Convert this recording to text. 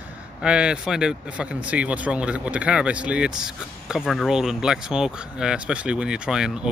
Find out if I can see what's wrong with the car. Basically, it's covering the road in black smoke, especially when you try and